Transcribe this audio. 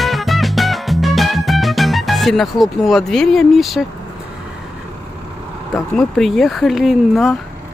Сильно хлопнула дверь я Мише. Так, мы приехали на